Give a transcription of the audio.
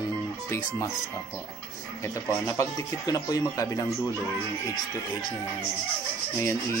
Face mask po. Ito po, napagdikit ko na po yung magkabilang dulo, yung H to H. Ngayon,